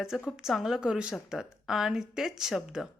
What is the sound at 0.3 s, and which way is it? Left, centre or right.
Speech, centre.